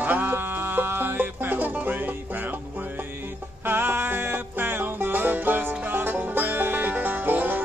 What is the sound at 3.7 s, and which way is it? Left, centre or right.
Music, right.